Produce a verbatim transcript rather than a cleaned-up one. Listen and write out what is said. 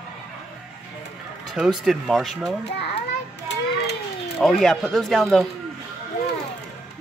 Toasted marshmallow? I like these. Oh yeah, put those down though.